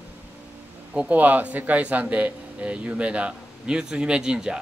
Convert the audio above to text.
ここは世界遺産で有名な入津姫神社。